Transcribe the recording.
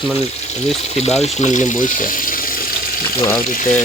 મણ, 20થી 22 મણ લીંબુ છે. જો આવી રીતે.